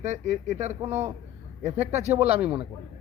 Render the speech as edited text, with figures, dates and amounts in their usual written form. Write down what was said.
এটার কোনো এফেক্ট আছে বলে আমি মনে করি।